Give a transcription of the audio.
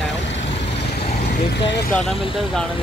आया हूँ। देखते हैं जब दाना मिलता है तो दाना।